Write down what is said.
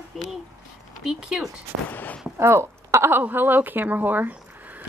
Be cute. Oh, hello, camera whore.